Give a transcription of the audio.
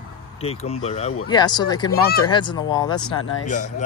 take them, but I wouldn't. Yeah, so they can mount their heads in the wall. That's not nice. Yeah.